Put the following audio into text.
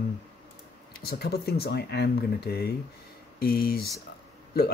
So a couple of things I am going to do is, look,